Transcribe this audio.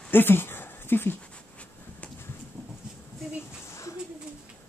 Fifi, Fifi. Fifi.